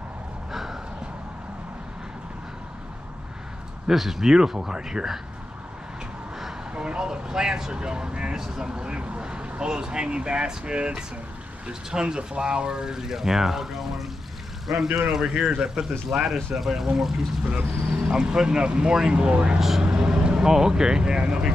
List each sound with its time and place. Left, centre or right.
0.5 s a sound: centre
3.9 s speech: centre
6.7 s speech: right; by 14.0 s centre
15.0 s speech: centre